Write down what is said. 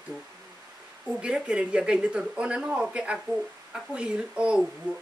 Ũngĩrekereria Ngai, nĩ tondũ ona no oke akũ heal o ũguo.